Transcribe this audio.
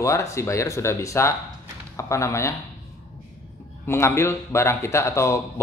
Keluar, si buyer sudah bisa mengambil barang kita atau.